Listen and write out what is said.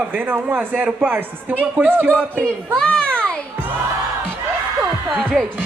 Vendo 1 a 0, parça. Se tem uma coisa que eu aprendi. Vai! Desculpa. DJ,